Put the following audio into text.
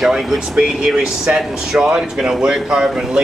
Showing good speed here is Satin Stride. It's going to work over and lead.